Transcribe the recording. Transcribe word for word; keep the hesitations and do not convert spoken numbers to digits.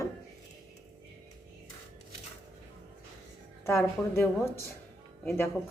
তারপর দেবো এই দেখো।